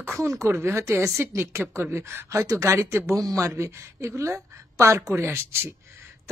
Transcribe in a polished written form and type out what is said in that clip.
খুন করবে, হয়তো অ্যাসিড নিক্ষেপ করবে, হয়তো গাড়িতে বোম মারবে, এগুলা পার করে আসছি।